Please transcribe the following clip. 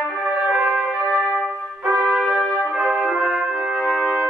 (no speech)